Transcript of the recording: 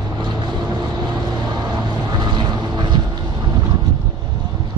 (no speech)